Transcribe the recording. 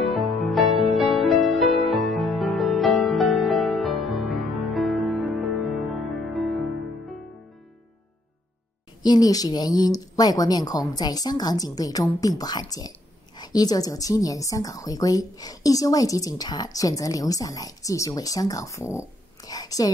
因历史原因，外国面孔在香港警队中并不罕见。1997年香港回归，一些外籍警察选择留下来继续为香港服务。现。